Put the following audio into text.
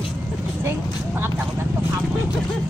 Sing, pakapta ko na to.